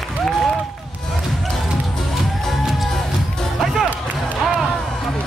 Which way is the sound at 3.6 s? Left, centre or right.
Centre.